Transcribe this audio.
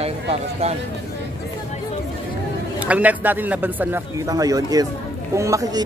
Pakistan. Ang next natin na bansa na nakikita ngayon is, kung makikita